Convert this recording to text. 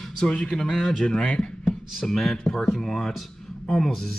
So as you can imagine, right, cement parking lots, almost